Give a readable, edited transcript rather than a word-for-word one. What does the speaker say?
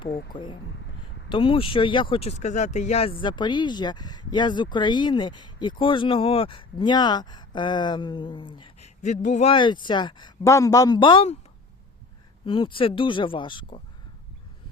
Спокоєм. Тому що я хочу сказати, я з Запоріжжя, я з України, і кожного дня відбуваються бам-бам-бам. Ну, це дуже важко.